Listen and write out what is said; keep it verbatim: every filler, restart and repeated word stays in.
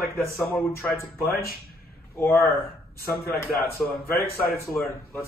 Like that someone would try to punch or something like that. So I'm very excited to learn. Let's